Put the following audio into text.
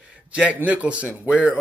Jack Nicholson, Where